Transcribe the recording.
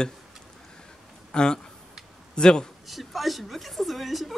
1, 0. Je sais pas, je suis bloquée sur ce volet, je sais pas.